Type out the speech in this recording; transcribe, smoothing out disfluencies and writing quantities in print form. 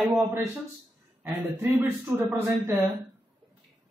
IO operations, and 3 bits to represent.